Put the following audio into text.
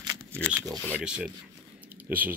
years ago. But like I said, this is